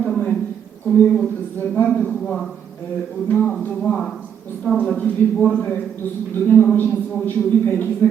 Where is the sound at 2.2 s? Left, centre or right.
Centre.